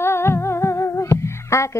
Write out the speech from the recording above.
I could.